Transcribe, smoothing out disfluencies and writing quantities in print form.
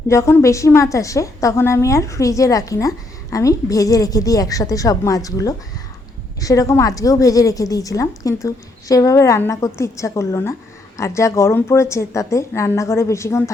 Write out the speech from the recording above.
যখন বেশি মাছ আসে তখন আমি আর ফ্রিজে রাখি না, আমি ভেজে রেখে দিই একসাথে সব মাছগুলো। সেরকম আজকেও ভেজে রেখে দিয়েছিলাম, কিন্তু সেভাবে রান্না করতে ইচ্ছা করলো না। আর যা গরম পড়েছে তাতে রান্নাঘরে বেশিক্ষণ।